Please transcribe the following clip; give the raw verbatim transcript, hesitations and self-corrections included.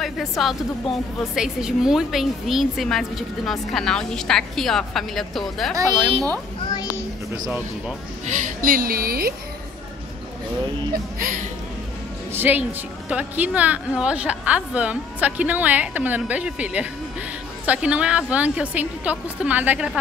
Oi pessoal, tudo bom com vocês? Sejam muito bem-vindos em mais um vídeo aqui do nosso canal. A gente tá aqui, ó, a família toda. Oi. Falou, amor? Oi. Oi pessoal, tudo bom? Lili. Oi. Gente, tô aqui na, na loja Havan, só que não é... Tá mandando um beijo, filha? Só que não é a Havan que eu sempre tô acostumada a gravar.